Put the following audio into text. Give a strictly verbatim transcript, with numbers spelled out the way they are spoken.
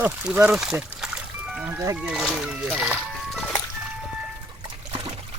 এবার হচ্ছে।